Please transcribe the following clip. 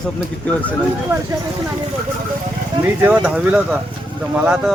स्वप्न किती वर्ष? खूप वर्षापासून आम्ही बघत होतो. मी जेव्हा दहावीला होता तर मला आता.